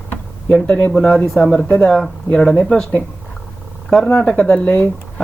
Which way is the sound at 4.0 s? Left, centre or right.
Centre.